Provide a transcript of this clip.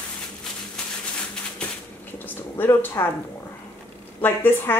Okay, just a little tad more. Like this hand.